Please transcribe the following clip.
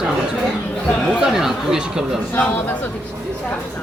목살이랑 두 개 시켜보자. 어, 맥주.